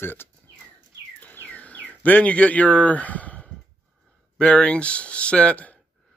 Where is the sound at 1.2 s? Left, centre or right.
Left.